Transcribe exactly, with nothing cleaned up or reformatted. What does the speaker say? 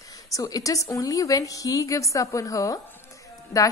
So it is only when he gives up on her that.